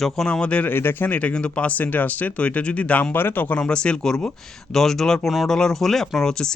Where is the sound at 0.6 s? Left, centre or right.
Left.